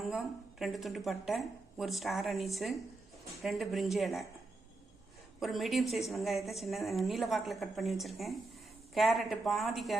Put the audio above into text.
2 துண்டு பட்டை, ஒரு ஸ்டார் அனீஸு, 2 பிரிஞ்சி இலை, ஒரு மீடியம் சைஸ் வெங்காயத்தை சின்ன நீல வாக்கில் கட் பண்ணி வச்சுருக்கேன். கேரட்டு பாதி.